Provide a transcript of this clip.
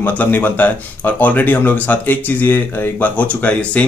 मतलब नहीं बनता है। और ऑलरेडी हम लोग के साथ एक चीज ये एक बार हो चुका है, ये सेम।